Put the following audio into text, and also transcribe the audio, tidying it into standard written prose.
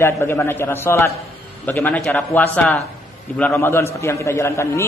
Bagaimana cara sholat, bagaimana cara puasa di bulan Ramadan seperti yang kita jalankan ini.